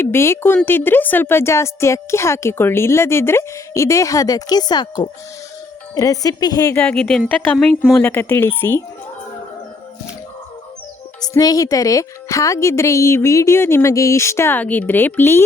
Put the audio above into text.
ಬೇಕು ಅಂತಿದ್ರೆ ಸ್ವಲ್ಪ ಜಾಸ್ತಿ ಅಕ್ಕಿ ಹಾಕಿಕೊಳ್ಳಿ, ಇಲ್ಲದಿದ್ದರೆ ಇದೇ ಹದಕ್ಕೆ ಸಾಕು. ರೆಸಿಪಿ ಹೇಗಾಗಿದೆ ಅಂತ ಕಮೆಂಟ್ ಮೂಲಕ ತಿಳಿಸಿ. ಸ್ನೇಹಿತರೆ, ಹಾಗಿದ್ರೆ ಈ ವಿಡಿಯೋ ನಿಮಗೆ ಇಷ್ಟ ಆಗಿದ್ದರೆ ಪ್ಲೀಸ್.